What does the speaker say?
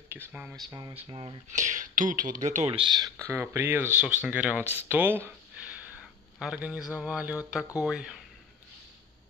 С мамой, с мамой, с мамой. Тут вот готовлюсь к приезду, собственно говоря, вот стол организовали вот такой.